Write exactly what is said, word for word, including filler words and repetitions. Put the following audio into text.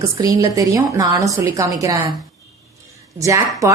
ஸ்கிரீன்ல தெரியும், நானும் சொல்லி காமிக்கிறேன். ஜாக்பாட்.